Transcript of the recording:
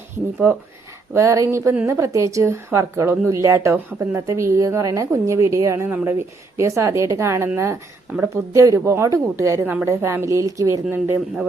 ഇനിയിപ്പോൾ ഇന്ന് പ്രത്യേകിച്ച് വർക്കുകളൊന്നും ഇല്ല കേട്ടോ. അപ്പോൾ ഇന്നത്തെ വീഡിയോ എന്ന് പറയുന്നത് കുഞ്ഞു വീഡിയോ ആണ്. നമ്മുടെ വീഡിയോസ് ആദ്യമായിട്ട് കാണുന്ന നമ്മുടെ പുതിയ ഒരുപാട് കൂട്ടുകാർ നമ്മുടെ ഫാമിലിയിലേക്ക് വരുന്നുണ്ട്.